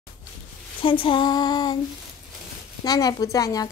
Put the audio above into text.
晨晨，奶奶不在，你要。